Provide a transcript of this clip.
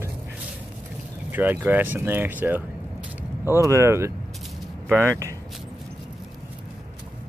Dried grass in there, so a little bit of it burnt.